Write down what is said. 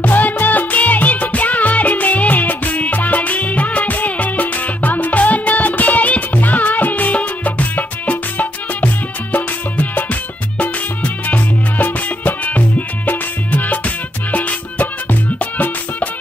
दोनों के इस प्यार में झुमका गिरा रे, हम दोनों के इस प्यार में।